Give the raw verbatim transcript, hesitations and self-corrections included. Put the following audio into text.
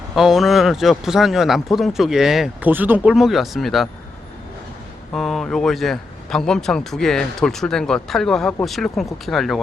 어, 오늘 저 부산 요 남포동 쪽에 보수동 골목이 왔습니다. 어, 요거 이제 방범창 두 개 돌출된 거 탈거하고 실리콘 코킹 하려고.